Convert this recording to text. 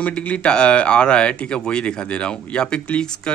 Automatically आ रहा है, ठीक है, वही दिखा दे रहा हूँ। यहाँ पे क्लिक्स।